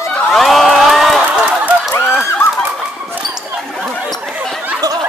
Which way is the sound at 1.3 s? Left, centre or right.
Centre.